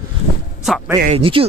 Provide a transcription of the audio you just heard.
さあ、2球。